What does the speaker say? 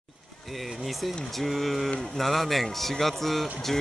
2017年4月。